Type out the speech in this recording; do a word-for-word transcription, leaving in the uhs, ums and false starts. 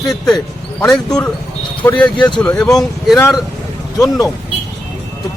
নেতৃত্বে অনেক দূর ছড়িয়ে গিয়েছিল এবং এনার জন্য।